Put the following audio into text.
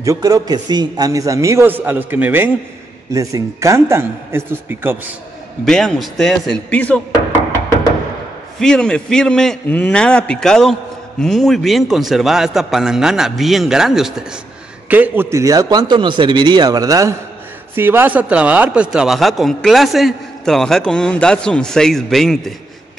Yo creo que sí. A mis amigos, a los que me ven, les encantan estos pickups. Vean ustedes el piso. Firme, firme, nada picado. Muy bien conservada esta palangana, bien grande ustedes. Qué utilidad, cuánto nos serviría, ¿verdad? Si vas a trabajar, pues trabaja con clase, trabaja con un Datsun 620.